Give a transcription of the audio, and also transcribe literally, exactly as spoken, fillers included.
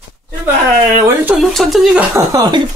출발! 왜 좀 천천히 가?